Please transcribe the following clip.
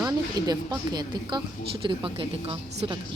Іде в пакетиках, 4 пакетика.